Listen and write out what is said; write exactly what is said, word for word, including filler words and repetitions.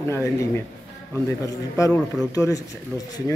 Una vendimia, donde participaron los productores, los señores.